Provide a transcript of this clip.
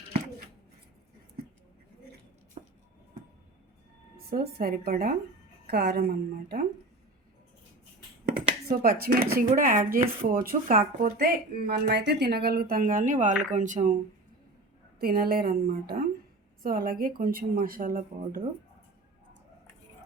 So సరిపడా కారం అన్నమాట. సో పచ్చిమిర్చి కూడా యాడ్ చేసుకోవచ్చు, కాకపోతే మనమైతే తినగలుగుతాం కానీ వాళ్ళు కొంచెం తినలేరు అనమాట. సో అలాగే కొంచెం మసాలా పౌడరు.